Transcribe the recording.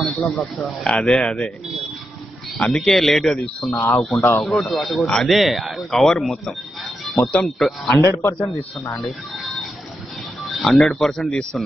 అదే అదే అందుకే లేట్గా తీసుకున్నా, ఆగుకుంటా ఆగుకుంటా. అదే కవర్ మొత్తం 100% తీస్తున్నా అండి, 100% తీస్తున్నా.